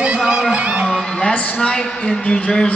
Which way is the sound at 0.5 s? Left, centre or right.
Right.